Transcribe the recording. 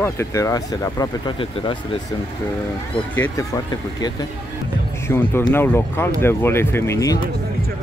Toate terasele, aproape toate terasele sunt cochete, foarte cochete. Și un turneu local de volei feminin.